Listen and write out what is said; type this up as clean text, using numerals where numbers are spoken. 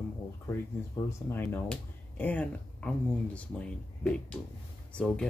The most craziest person I know, and I'm going to explain Big Boom. So get